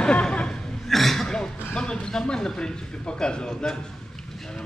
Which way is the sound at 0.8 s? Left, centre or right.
Centre.